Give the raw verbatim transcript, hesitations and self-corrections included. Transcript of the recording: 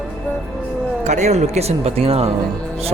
கடையோட லொக்கேஷன் பார்த்தீங்கன்னா.